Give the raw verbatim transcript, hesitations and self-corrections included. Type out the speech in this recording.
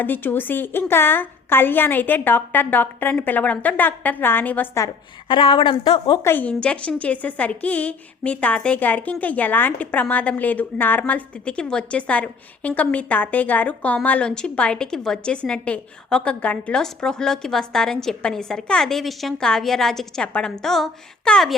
అది చూసి ఇంకా కళ్యాణ్ అయితే డాక్టర్ డాక్టర్ అని పిలవడంతో డాక్టర్ రాని వస్తారు. రావడంతో ఒక ఇంజెక్షన్ చేసేసరికి మీ తాతయ్య గారికి ఇంకా ఎలాంటి ప్రమాదం లేదు, నార్మల్ స్థితికి వచ్చేసారు. ఇంకా మీ తాతయ్య గారు కోమాలోంచి బయటికి వచ్చేసినట్టే, ఒక గంటలో స్పృహలోకి వస్తారని చెప్పనేసరికి అదే విషయం కావ్యరాజుకి చెప్పడంతో కావ్య.